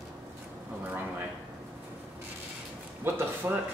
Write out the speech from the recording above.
Oh, the wrong way. What the fuck?